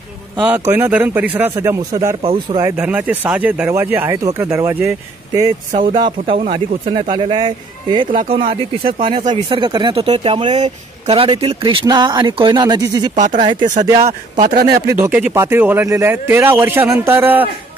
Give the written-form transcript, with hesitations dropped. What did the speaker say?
कोयना धरण परिसरात सध्या मुसळधार पाऊस सुरू आहे. धरणाचे 6 जे दरवाजे आहेत, वक्र दरवाजे, ते 14 फुटाहून अधिक उचलण्यात आलेले आहे. 1 लाखाहून अधिक क्युसेस पाण्याचा विसर्ग करण्यात होतोय. त्यामुळे कराड येथील कृष्णा आणि कोयना नदीची जी पात्र आहे ते सध्या पात्राने आपली धोक्याची पातळी ओलांडलेली आहे. 13 वर्षानंतर.